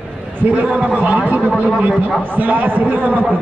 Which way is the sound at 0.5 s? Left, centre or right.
Right.